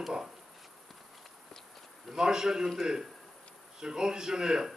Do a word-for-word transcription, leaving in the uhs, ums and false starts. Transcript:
Pas. Le maréchal Lyautey, ce grand visionnaire.